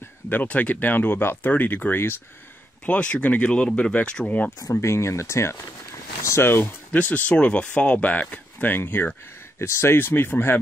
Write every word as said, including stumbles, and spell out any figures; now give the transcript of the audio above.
That'll take it down to about thirty degrees. Plus, you're gonna get a little bit of extra warmth from being in the tent. So this is sort of a fallback thing here. It saves me from having